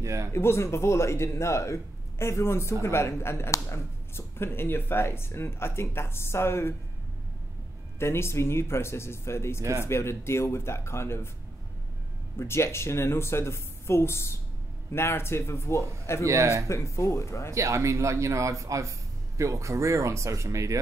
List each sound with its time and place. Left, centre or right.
0.0 s speech: right
0.3 s speech: left
8.0 s speech: left
12.4 s speech: left
16.3 s speech: right
16.6 s speech: left
17.5 s speech: right